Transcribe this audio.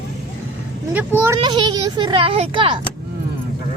म्हणजे पूर्ण हे फिर आहे का? सगळं.